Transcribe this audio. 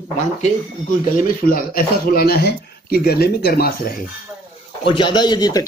बांध के उनको गले में सुला, ऐसा सुलाना है कि गले में गर्माश रहे। और ज़्यादा यदि।